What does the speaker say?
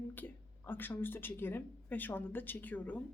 Ki akşamüstü çekerim ve şu anda da çekiyorum.